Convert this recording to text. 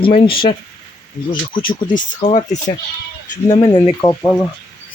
Менше. Боже, хочу кудись сховатися, щоб на мене не капало.